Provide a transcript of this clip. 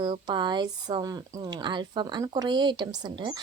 പായസം, അൽഫാം, അങ്ങനെ കുറേ ഐറ്റംസ് ഉണ്ട്.